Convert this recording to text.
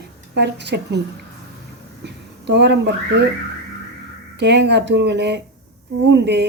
பருப்பு சட்னி, துவரம்பருப்பு, தேங்காய் துருவல், பூண்டு.